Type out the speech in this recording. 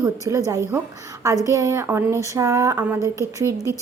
হচ্ছিলো। যাই হোক, আজকে অন্বেষা আমাদেরকে ট্রিট দিচ্ছিল।